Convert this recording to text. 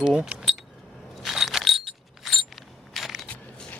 Cool.